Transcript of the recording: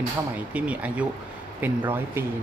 ผ้าไหมที่มีอายุเป็นร้อยปี